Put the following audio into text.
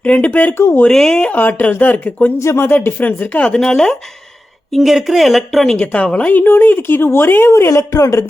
ரெண்டு பேருக்கும் ஒரே ஆற்றல் தான் இருக்குது, கொஞ்சமாக தான் டிஃப்ரென்ஸ் இருக்குது. அதனால இங்கே இருக்கிற எலக்ட்ரான் இங்கே தாவலாம். இன்னொன்று இதுக்கு இது ஒரே ஒரு எலக்ட்ரான் இருந்து.